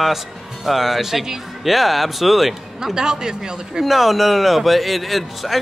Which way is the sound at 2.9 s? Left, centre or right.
Centre.